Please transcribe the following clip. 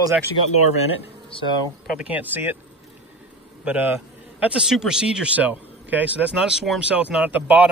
It's actually got larvae in it, so probably can't see it. But that's a supersedure cell. Okay, so that's not a swarm cell. It's not at the bottom.